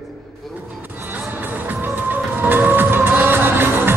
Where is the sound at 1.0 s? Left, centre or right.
Right.